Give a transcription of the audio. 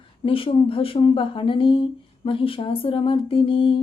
నిశుంభశుంభహనని Mahishasuramardini.